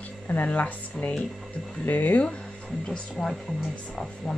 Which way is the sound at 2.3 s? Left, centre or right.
Centre.